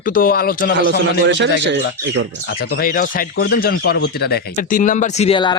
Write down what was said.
একটু তো আলোচনা আলোচনা করে সেরে সে করবে। আচ্ছা, তো ভাই এটাও সাইড করে দেন, যখন পরবর্তীটা দেখাই। 3 নাম্বার সিরিয়াল আর।